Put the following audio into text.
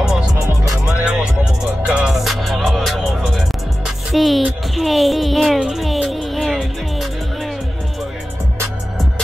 I want some motherfucking money. I want some motherfucking cars. I want some motherfucking CKM.